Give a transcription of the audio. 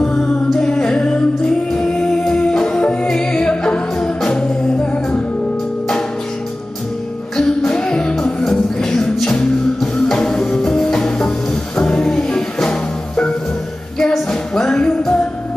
Guess why you.